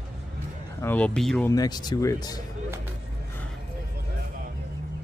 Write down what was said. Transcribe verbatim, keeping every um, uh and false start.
A little beetle next to it.